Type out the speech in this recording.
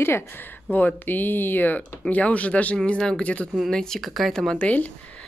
Вот, и я уже даже не знаю, где тут найти какая-то модель.